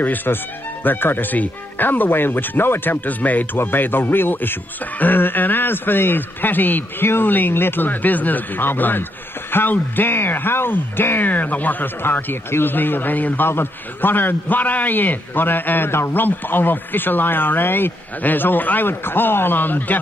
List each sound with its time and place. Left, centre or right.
0.0 s speech: left